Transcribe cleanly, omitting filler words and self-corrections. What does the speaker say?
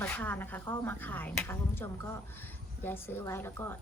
มชาตินะคะก็มาขายนะคะคุณผู้ชมก็ ยายซื้อไว้แล้วก็